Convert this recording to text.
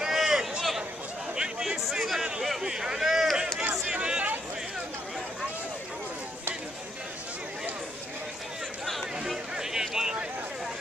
Wait till you see that on film. Wait till you see that on film.